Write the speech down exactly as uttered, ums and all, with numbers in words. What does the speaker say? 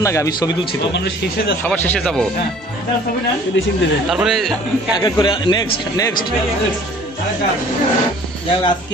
না, আমি ছবি তুলছি তো, সবার শেষে যাব। তারপরে এক এক করে নেক্সট নেক্সট।